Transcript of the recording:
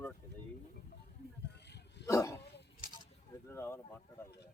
రావాలి, మాట్లాడాలి కదా.